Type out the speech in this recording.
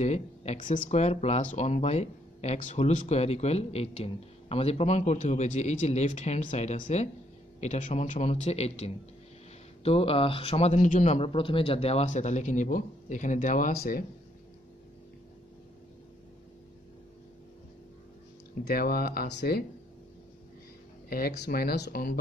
X square plus one by x whole square equal 18। আমাদের প্রমাণ করতে হবে যে এই যে left hand side আছে, এটা সমান সমান হচ্ছে 18। তো সমাধানের জন্য আমরা প্রথমে যা দেওয়া আছে তা লিখে নেব। এখানে দেওয়া আছে x minus one.